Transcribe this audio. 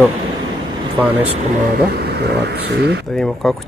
12 komada, 0 3, da vidimo kako.